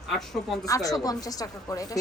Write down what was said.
850 টাকা। 850 টাকা করে। এটা।